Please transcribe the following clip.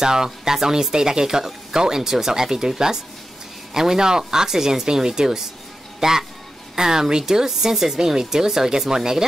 So that's the only state that can go into, so Fe3 plus. And we know oxygen is being reduced. That reduced, since it's being reduced, so it gets more negative.